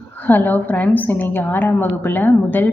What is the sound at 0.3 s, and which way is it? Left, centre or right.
A woman's voice, left.